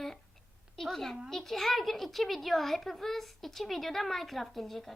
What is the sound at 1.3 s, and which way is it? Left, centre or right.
A child's voice, centre.